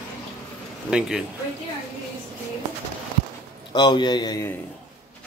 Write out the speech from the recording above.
Thinking. Right there, are you gonna use the table? Oh, yeah.